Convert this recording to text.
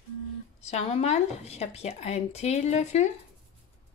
Schauen wir mal, ich habe hier einen Teelöffel.